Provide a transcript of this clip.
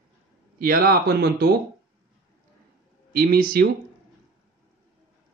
याला आपण म्हणतो इमिसिव्ह.